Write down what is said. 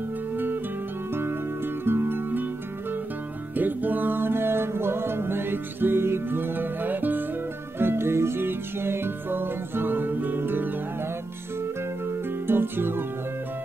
If one and one makes three, perhaps the daisy chain falls on the laps of children.